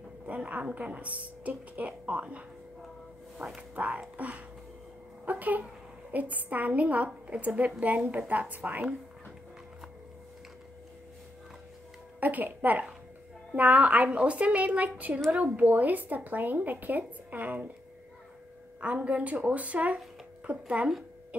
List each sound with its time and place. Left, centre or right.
0.3 s a woman's voice: right
12.2 s a woman's voice: right
18.8 s a woman's voice: right